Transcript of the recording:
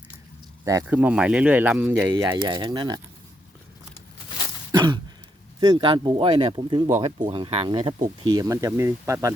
แต่ขึ้นมาใหม่เรื่อยๆลำใหญ่ๆๆทั้งนั้นอ่ะ ซึ่งการปลูกอ้อยเนี่ยผมถึงบอกให้ปลูกห่างๆไงถ้าปลูกถี่มันจะมีปัญ